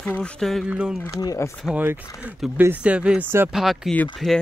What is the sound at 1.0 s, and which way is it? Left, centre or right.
Speech, left.